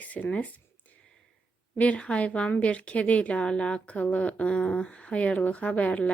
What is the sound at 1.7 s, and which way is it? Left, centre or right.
Speech, left.